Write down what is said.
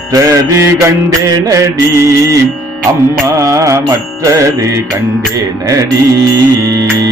மற்றது கண்டேனடி அம்மா, மற்றது கண்டேனடி.